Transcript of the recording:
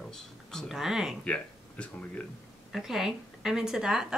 So, Oh, dang. Yeah, it's gonna be good. Okay, I'm into that.